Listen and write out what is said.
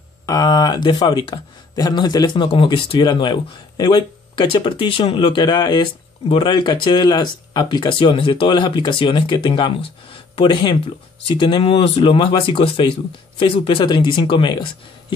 De fábrica, dejarnos el teléfono como que si estuviera nuevo. El Wipe Cache Partition lo que hará es borrar el caché de las aplicaciones, de todas las aplicaciones que tengamos. Por ejemplo, si tenemos lo más básico es Facebook. Facebook pesa 35 megas. Y